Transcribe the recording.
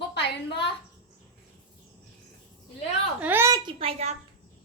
บ่ไปแมันบ่ เร็ว เออจิไปดอก